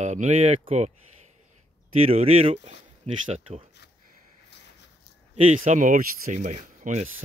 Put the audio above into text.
Mlijeko, tiru riru, ništa tu. I samo ovčice imaju. One su.